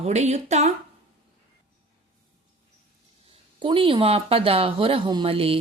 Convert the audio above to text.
ಹೊಡೆಯುತ್ತಾ ಕುಣಿಯುವ ಪದ ಹೊರಹೊಮ್ಮಲಿ.